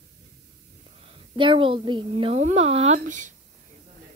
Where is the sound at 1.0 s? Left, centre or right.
Centre.